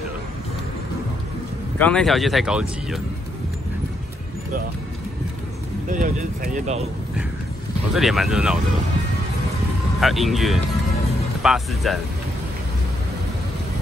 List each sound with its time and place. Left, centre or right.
1.8 s speech: centre
5.9 s speech: right
7.9 s speech: centre
9.9 s speech: centre